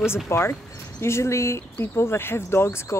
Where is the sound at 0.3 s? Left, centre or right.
Left.